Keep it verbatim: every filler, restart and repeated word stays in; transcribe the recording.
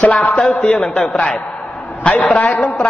ស្លាប់ទៅទៀងនឹងទៅប្រែត ហើយប្រែតនឹង។